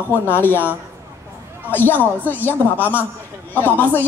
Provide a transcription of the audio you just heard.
或哪里啊？啊，一样哦，是一样的爸爸吗？啊，爸爸是一样。